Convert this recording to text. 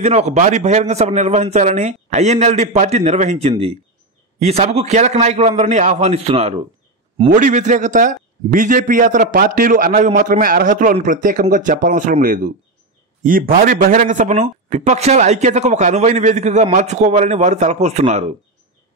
ఒక భారీ బహిరంగ సభ నిర్వహించాలని ఐఎన్ఎల్డీ పార్టీ నిర్వహించింది. ఈ సభకు కీలక నాయకులందరినీ ఆహ్వానిస్తున్నారు. మోడీ వ్యతిరేకత, బీజేపీ యాత్ర పార్టీలు అన్నవి మాత్రమే అర్హతలు అని ప్రత్యేకంగా చెప్పనవసరం లేదు. ఈ భారీ బహిరంగ సభను విపక్షాల ఐక్యతకు ఒక అనువైన వేదికగా మార్చుకోవాలని వారు తలపోస్తున్నారు.